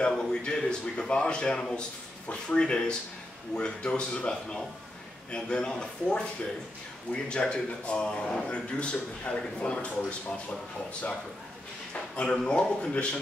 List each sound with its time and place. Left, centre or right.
0.2 s a man's voice: centre